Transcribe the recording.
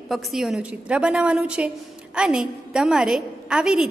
પક્ષીઓનું ચિત્ર બનાવવાનું છે અને તમારે આવી રીતે.